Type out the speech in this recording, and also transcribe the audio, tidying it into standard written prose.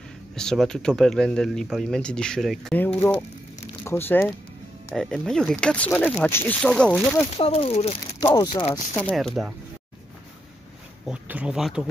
E soprattutto per rendere i pavimenti di Shrek. Euro, cos'è? Ma io che cazzo me ne faccio di sto coso, per favore? Posa sta merda. Ho trovato.